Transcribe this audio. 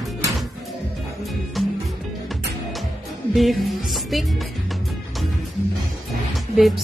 Beef stick. Beef.